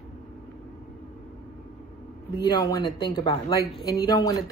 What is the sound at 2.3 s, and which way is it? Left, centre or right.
A woman's voice, centre.